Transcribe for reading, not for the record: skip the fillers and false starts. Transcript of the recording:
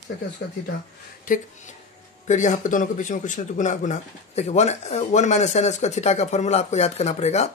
Sec square theta, ठीक। फिर यहाँ पे दोनों के बीच में कुछ नहीं तो गुना गुना, देखिए 1 minus sine square theta का फॉर्मूला आपको याद करना पड़ेगा।